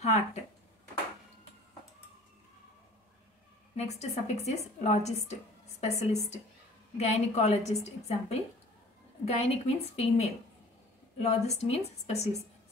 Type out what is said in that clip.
Heart. Next suffix is logist, specialist, gynecologist. Example, gynec means female, logist means specialist.